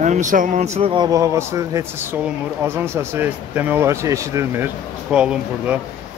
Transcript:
Yəni müsəlmançılıq ab-havası heç hiss olunmur. Azan səsi demək olar ki, eşidilmir Kuala Lumpurda.